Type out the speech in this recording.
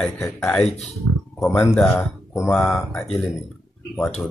aiki, kwamanda kuma a ilimi, wato.